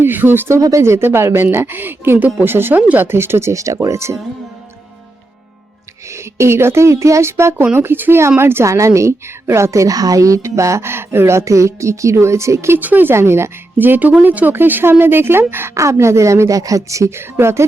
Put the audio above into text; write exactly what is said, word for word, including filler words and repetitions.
সুস্থভাবে যেতে পারবেন না, কিন্তু প্রশাসন যথেষ্ট চেষ্টা করেছে। এই রথের ইতিহাস বা কোনো কিছুই আমার জানা নেই। রথের হাইট বা রথে কি কি রয়েছে কিছুই জানি না। যেটুকুনি চোখের সামনে দেখলাম আপনাদের আমি দেখাচ্ছি। রথের।